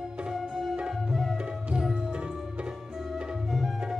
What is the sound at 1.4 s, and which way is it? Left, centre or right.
Music, centre.